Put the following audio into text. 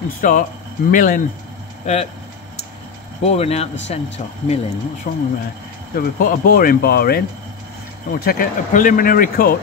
And start milling, boring out the centre. Milling, what's wrong with that? So we put a boring bar in and we'll take a preliminary cut.